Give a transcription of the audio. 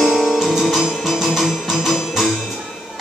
(no speech)